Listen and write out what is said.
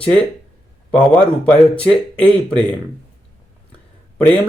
পাওয়ার উপায় হচ্ছে এই প্রেম। প্রেম।